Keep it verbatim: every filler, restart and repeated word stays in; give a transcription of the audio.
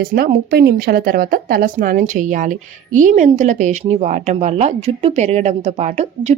చేసిన ముప్పై నిమిషాల తర్వాత తల స్నానం చేయాలి. ఈ మెంతుల పేస్ట్ని వాడటం వల్ల జుట్టు పెరగడంతో పాటు జుట్టు.